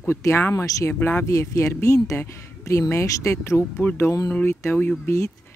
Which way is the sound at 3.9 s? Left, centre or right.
Left.